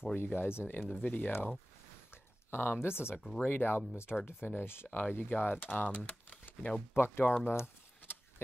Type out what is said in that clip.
For you guys in the video. This is a great album from start to finish. You got, you know, Buck Dharma.